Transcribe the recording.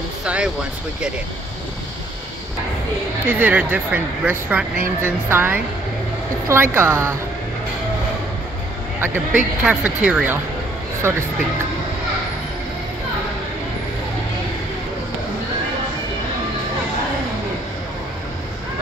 Inside once we get in. These are the different restaurant names inside. It's like a big cafeteria, so to speak.